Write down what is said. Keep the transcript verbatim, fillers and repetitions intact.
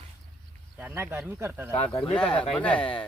ત્યારના ગરમી કરતા હતા. તા ગરમી કરતા કઈ મને.